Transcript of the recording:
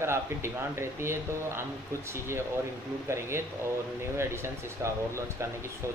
अगर आपकी डिमांड रहती है तो हम कुछ चीज़ें और इंक्लूड करेंगे और न्यू एडिशंस इसका और लॉन्च करने की सोच।